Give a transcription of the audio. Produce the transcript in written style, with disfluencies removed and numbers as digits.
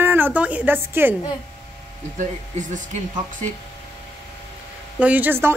No, don't eat the skin. Is the skin toxic? No, you just don't.